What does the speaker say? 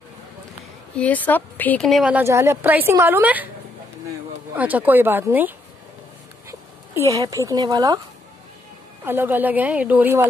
ये सब फेंकने वाला जाल है। प्राइसिंग मालूम है? नहीं। अच्छा कोई बात नहीं। ये है फेंकने वाला, अलग अलग है। ये डोरी वाला।